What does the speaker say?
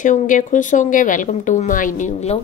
होंगे, खुश होंगे। Welcome to my new vlog.